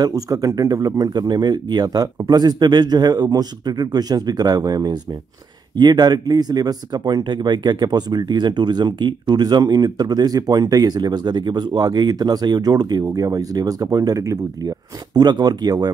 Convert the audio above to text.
उसका content development करने में किया था। प्लस इस पे बेस्ड जो है most expected questions भी कराए हुए हैं मेंस में। ये डायरेक्टली सिलेबस का पॉइंट है कि भाई क्या क्या पॉसिबिलिटीज हैं टूरिज्म की, टूरिज्म इन उत्तर प्रदेश, ये पॉइंट है ये सिलेबस का। देखिए बस आगे इतना सही जोड़ के हो गया भाई, सिलेबस का पॉइंट डायरेक्टली पूछ लिया, पूरा कवर किया हुआ है।